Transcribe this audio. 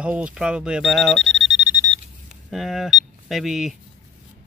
Hole's probably about maybe